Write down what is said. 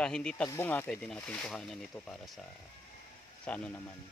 Hindi tagbunga, pwede natin kuhanan ito para sa ano naman.